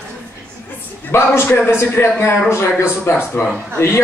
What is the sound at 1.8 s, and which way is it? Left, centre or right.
Speech, left.